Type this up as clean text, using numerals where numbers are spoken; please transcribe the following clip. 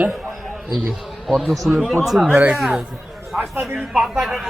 এই যে পদ্ম ফুলের প্রচুর ভ্যারাইটি রয়েছে।